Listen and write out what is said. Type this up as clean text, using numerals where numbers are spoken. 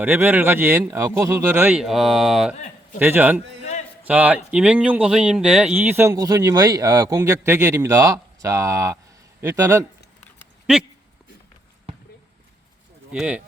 레벨을 가진 고수들의 대전. 자, 임행윤 고수님 대 이희성 고수님의 공격 대결입니다. 자, 일단은 빅! 예.